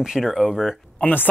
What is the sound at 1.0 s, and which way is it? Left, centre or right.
Speech, left.